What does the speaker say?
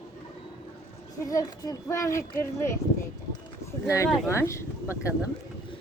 Size küçük bayraklarını göstereceğim. Şurada Nerede var? Bakalım.